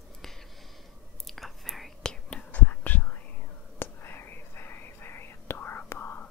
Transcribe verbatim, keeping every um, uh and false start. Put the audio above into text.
A very cute nose, actually. It's very, very, very adorable.